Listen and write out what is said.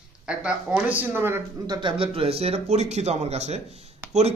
একটা অনেসিন নামের একটা ট্যাবলেট রয়েছে, এটা পরীক্ষিত আমার কাছে।